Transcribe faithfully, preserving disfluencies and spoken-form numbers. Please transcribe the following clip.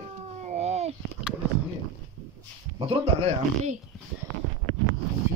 ما ترد عليا يا عم. إيه؟